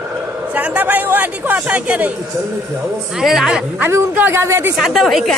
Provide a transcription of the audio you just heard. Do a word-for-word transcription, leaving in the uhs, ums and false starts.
शांताबाई वो आंटी को आता है क्या नहीं? अभी उनका क्या भी शांताबाई का।